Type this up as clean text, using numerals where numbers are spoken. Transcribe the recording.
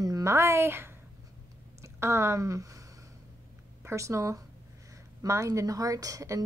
My personal mind and heart and